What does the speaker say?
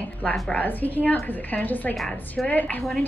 Black bra is peeking out because it kind of just like adds to it. I want to